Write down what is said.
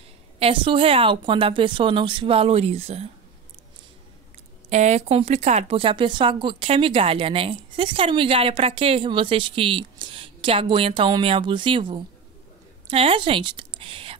É surreal quando a pessoa não se valoriza. É complicado, porque a pessoa quer migalha, né? Vocês querem migalha pra quê? Vocês que aguentam homem abusivo? É, gente.